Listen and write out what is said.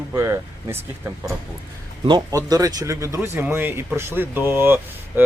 Любить низьких температур. Ну, от, до речі, любі друзі, ми і прийшли до.